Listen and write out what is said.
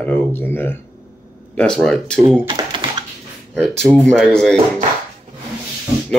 Those in there. That's right, two magazines.